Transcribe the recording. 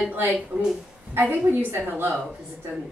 Like, I think when you said hello, because it doesn't.